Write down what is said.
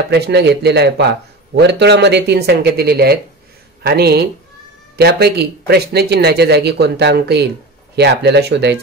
प्रश्न घेतलेला आहे. पहा, वर्तुळामध्ये तीन संख्या दिलेल्या आहेत आणि त्यापैकी प्रश्नचिन्हाच्या जागी कोणता अंक येईल हे आपल्याला शोधायचं.